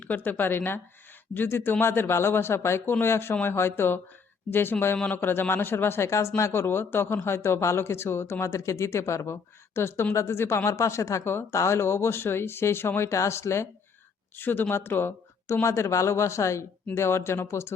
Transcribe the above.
করতে পারি না। যদি তোমাদের ভালোবাসা পাই কোনো এক সময় হয়তো, যে সময় মনে করো যে মানুষের বাসায় কাজ না করব, তখন হয়তো ভালো কিছু তোমাদেরকে দিতে পারবো। তো তোমরা যদি আমার পাশে থাকো তাহলে অবশ্যই সেই সময়টা আসলে শুধুমাত্র তোমাদের ভালোবাসাই দেওয়ার জন্য প্রস্তুত।